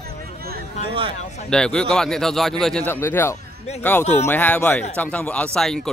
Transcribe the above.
Để quý vị các bạn tiện theo dõi, chúng tôi trân trọng giới thiệu các cầu thủ 12 7 trong trang phục áo xanh của.